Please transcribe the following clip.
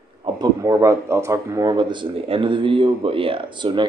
I'll talk more about this in the end of the video, but yeah, so next.